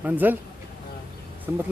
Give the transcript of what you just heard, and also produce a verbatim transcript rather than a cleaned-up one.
मंजिल। मतलब।